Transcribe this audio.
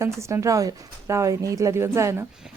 Consistent राव न्ही, इतल्या दिवन जायना.